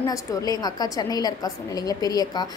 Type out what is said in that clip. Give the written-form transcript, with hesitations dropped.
ஸ்டோரில் எங்கள் அக்கா சென்னையில் இருக்கா சொன்னேன் இல்லைங்களா, பெரிய அக்கா.